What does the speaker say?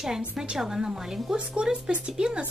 Включаем сначала на маленькую скорость, постепенно.